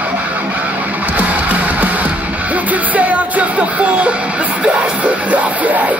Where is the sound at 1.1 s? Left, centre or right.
Right.